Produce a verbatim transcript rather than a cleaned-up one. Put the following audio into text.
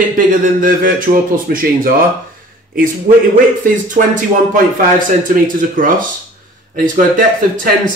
Bit bigger than the VertuoPlus machines are. Its width is twenty-one point five centimetres across, and it's got a depth of ten.